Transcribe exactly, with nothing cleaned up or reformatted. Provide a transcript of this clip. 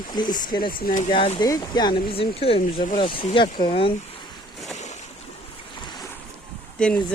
İskelesine geldik. Yani bizim köyümüze burası yakın. Denize.